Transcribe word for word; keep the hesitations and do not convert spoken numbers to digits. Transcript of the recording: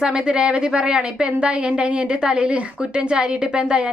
സമയത്ത് രേവതി പറയാണ്, ഇപ്പൊ എന്തായി എന്റെ അനിയന്റെ തലയിൽ കുറ്റം ചാരിയിട്ട് ഇപ്പൊ എന്തായി?